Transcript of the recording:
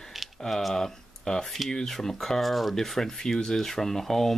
A fuse from a car or different fuses from a home.